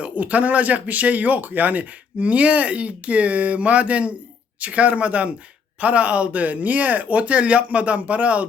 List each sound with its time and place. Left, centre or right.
0.0 s speech: right